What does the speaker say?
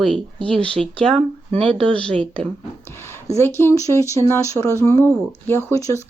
Їх життям недожитим. Закінчуючи нашу розмову, я хочу